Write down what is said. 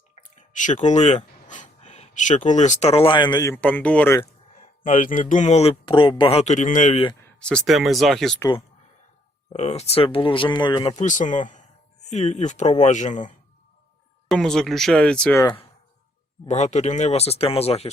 Ще коли Старлайни і Пандори навіть не думали про багаторівневі системи захисту, це було вже мною написано і впроваджено. В чому заключається багаторівнева система захисту?